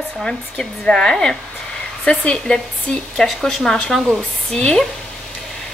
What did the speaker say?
C'est vraiment un petit kit d'hiver. Ça, c'est le petit cache-couche manche longue aussi.